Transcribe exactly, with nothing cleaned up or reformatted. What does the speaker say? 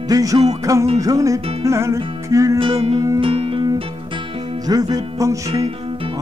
Des jours quand j'en ai plein le cul, je vais pencher.